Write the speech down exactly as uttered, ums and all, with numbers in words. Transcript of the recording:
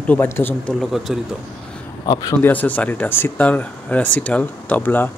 বাদ্যযন্ত্ৰৰ লগত জড়িত? অপশ্যন দিয়া আছে চাৰিটা, চিতাৰ, ৰেচিটাল, তবলা।